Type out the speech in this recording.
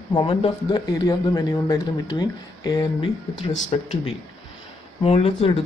Moment of the area of the Pentagon diagram between A and B with respect to B. മുകളിലത്തെ.